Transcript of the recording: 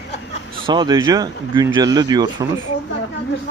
Sadece güncelle diyorsunuz.